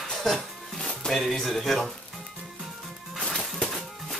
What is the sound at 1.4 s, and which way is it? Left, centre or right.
Speech, centre.